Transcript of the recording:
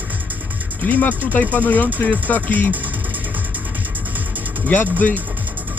Klimat tutaj panujący jest taki, jakby.